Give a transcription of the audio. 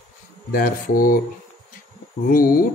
Therefore root.